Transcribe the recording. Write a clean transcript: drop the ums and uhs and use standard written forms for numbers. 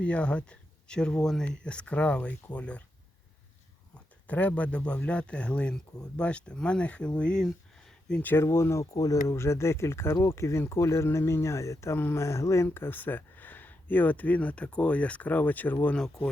Ягод червоний, яскравий колір. От. Треба додати глинку. От бачите, в мене Хеллоуін, він червоного кольору вже декілька років, він колір не міняє. Там у мене глинка, все. І от він такого яскраво червоного кольору.